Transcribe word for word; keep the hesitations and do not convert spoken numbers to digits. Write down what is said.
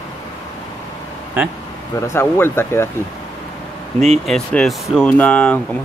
¿Eh? Pero esa vuelta queda aquí. Ni, este es una, ¿cómo?